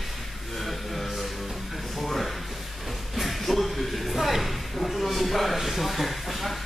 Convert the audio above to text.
Поворачивайся. Что вы тебе? Руку надо убрать.